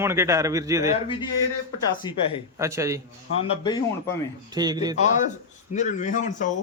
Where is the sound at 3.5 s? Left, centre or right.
Centre.